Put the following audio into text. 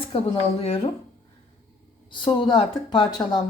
Kabına alıyorum. Soğudu artık, parçalanmaz.